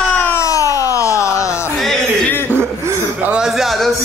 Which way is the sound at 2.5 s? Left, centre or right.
Right.